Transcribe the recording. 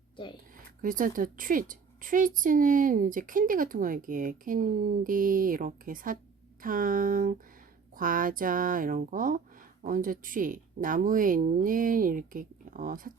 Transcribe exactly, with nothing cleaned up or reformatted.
네. 그래서 the treat. treats는 이제 캔디 같은 거 얘기해. 캔디, 이렇게 사탕, 과자 이런 거. On the tree. 나무에 있는 이렇게 어, 사탕.